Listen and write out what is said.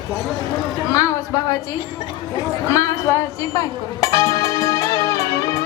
मावस भावाची बायको.